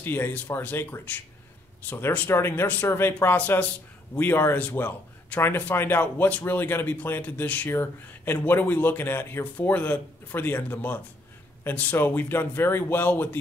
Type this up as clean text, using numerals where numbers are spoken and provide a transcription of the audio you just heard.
As far as acreage. So they're starting their survey process. We are as well, trying to find out what's really going to be planted this year and what are we looking at here for the end of the month. And so we've done very well with the